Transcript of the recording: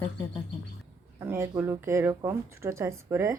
দেখতে থাকুন। আমি এগুলোকে এরকম ছোটো সাইজ করে।